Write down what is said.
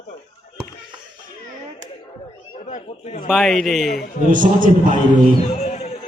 বাইরে। সমাজের বাইরে।